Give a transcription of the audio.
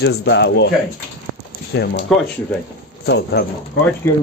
Się zdało. Cześć. Siema. Chodź tutaj. Co tam? Chodź.